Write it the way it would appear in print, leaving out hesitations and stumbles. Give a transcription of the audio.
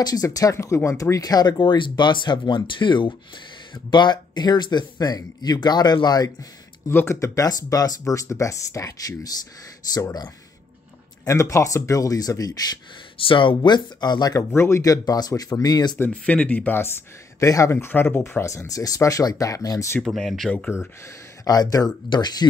Statues have technically won 3 categories, busts have won 2. But here's the thing. You gotta like look at the best bust versus the best statues, sorta, and the possibilities of each. So with like a really good bust, which for me is the Infinity bust, they have incredible presence, especially like Batman, Superman, Joker. They're huge.